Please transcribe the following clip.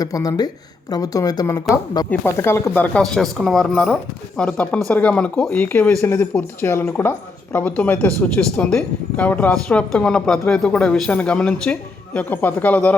పొందండి. ప్రభుత్వం అయితే మనకు ఈ పథకాలకు దరఖాస్తు చేసుకున్న వారు ఉన్నారో వారు తప్పనిసరిగా మనకు ఈకేవైసీ అనేది పూర్తి చేయాలని కూడా ప్రభుత్వం అయితే సూచిస్తుంది. కాబట్టి రాష్ట్ర వ్యాప్తంగా ఉన్న ప్రతి రైతు కూడా ఈ విషయాన్ని గమనించి ఈ యొక్క పథకాల ద్వారా.